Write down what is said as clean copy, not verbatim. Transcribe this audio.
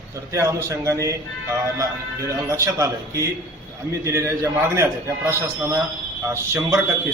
तर त्या अनुषंगाने लक्षात आलं की आम्ही दिलेल्या ज्या मागण्या आहेत त्या प्रशासनानं 100%